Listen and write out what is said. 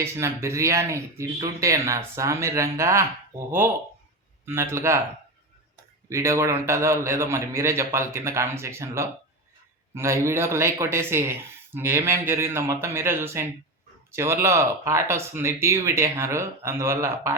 చేసిన బిర్యానీ తింటుంటే నా సామి రంగా ఓహో అన్నట్లుగా వీడియో కూడా ఉంటుందో లేదో మరి మీరే చెప్పాలి కింద కామెంట్ సెక్షన్లో. ఇంకా ఈ వీడియోకి లైక్ కొట్టేసి ఇంకా ఏమేమి జరిగిందో మొత్తం మీరే చూసేయండి. చివరిలో పాట వస్తుంది, టీవీ పెట్టేసినారు, అందువల్ల పాట.